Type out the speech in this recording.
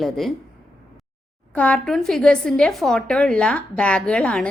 Cartoon ഫിഗേഴ്സിന്റെ photo ഉള്ള ബാഗുകളാണ്.